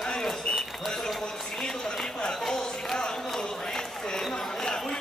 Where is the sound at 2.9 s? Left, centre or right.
Left.